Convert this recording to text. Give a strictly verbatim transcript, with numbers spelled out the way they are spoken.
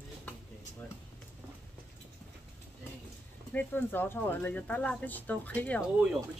Nên tuần gió thôi là ta la cái tàu khí à. Ôi.